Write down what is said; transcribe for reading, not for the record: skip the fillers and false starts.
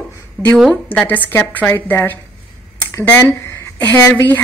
Duo that is kept right there. Then here we